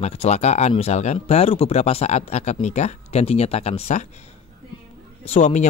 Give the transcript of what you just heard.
kecelakaan misalkan, baru beberapa saat akad nikah dan dinyatakan sah, suaminya